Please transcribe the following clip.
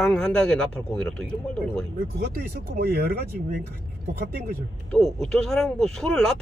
한다게 나팔고기라 또 이런 말도 없는 거예요. 그것도 있었고 뭐 여러 가지 복합된 거죠. 또 어떤 사람은 뭐 술을.